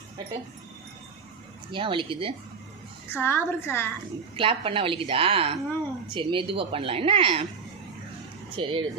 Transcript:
கட்டு. ஏன் வலிக்குது? காபர்கா. கிளாப் பண்ணால் வலிக்குதா? சரி, மெதுவாக பண்ணலாம் என்ன? சரி, எழுது.